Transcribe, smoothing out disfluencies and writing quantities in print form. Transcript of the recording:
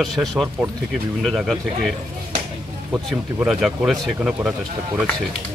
শেষ হওয়ার পর থেকে বিভিন্ন জায়গা থেকে পশ্চিম ত্রিপুরা যা করেছে, এখানে করার চেষ্টা করেছে।